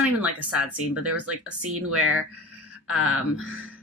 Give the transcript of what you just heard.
Not even like a sad scene, but there was like a scene where